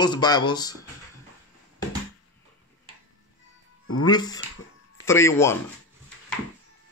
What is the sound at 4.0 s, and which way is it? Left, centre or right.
A woman's voice, centre.